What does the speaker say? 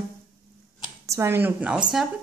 2 Minuten aushärten.